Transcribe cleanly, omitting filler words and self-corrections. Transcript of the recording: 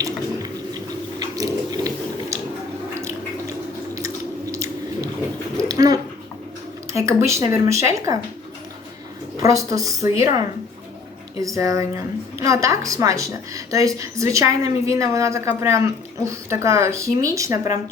Ну, як обична вермишелька, просто з сиром і зеленню. Ну, а так смачно. Тобто, звичайна мівіна, вона така прям, уф, така хімічна, прям.